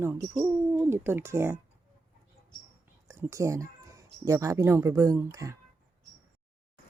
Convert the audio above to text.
น้องอยู่พู้น อยู่ต้นแค ต้นแคนะ เดี๋ยวพาพี่น้องไปเบิ่งค่ะ